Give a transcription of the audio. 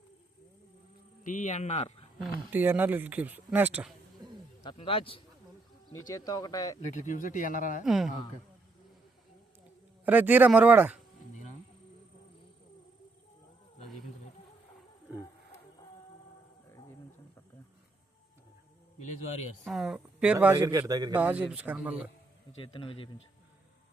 TNR. TNR little cubes. Next. Ratnaraj, నీ చేత్తో ఒకటే. Little cubes TNR. Okay. అరే తీరా మరువాడా. Village warriors. పేరు బాగా చేపించు, బాగా చేపించు, కనబడలే. నీ చేత్తో నువ్వు చేపించు.